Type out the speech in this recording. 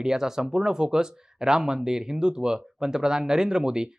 मीडियाचा संपूर्ण फोकस राम मंदिर, हिंदुत्व, पंतप्रधान नरेंद्र मोदी.